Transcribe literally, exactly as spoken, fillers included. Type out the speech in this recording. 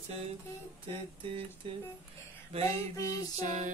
Baby shark.